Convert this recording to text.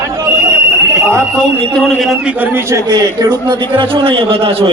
આપ સૌ મિત્રોને વિનંતી કરવી છે કે ખેડૂતના દીકરા છો ને અહીંયા બધા છો.